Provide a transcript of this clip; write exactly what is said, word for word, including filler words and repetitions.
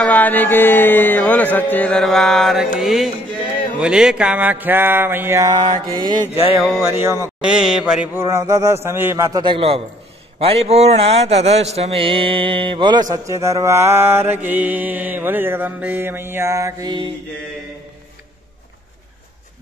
वाली की, बोलो सच्चे दरबार की, बोले कामाख्या मैया की जय हो। हरिओम। परिपूर्ण तदष्टमी, माथा टेक लो अब। परिपूर्ण तदष्टमी, बोलो सच्चे दरबार की, बोले जगदम्बे मैया की।